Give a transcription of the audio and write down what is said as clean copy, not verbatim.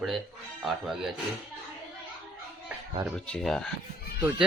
આપણે 8 વાગ્યા છે. ત્યાર પછી હા. તો.